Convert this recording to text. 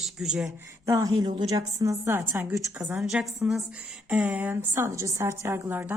Güce dahil olacaksınız. Zaten güç kazanacaksınız. Sadece sert yargılardan.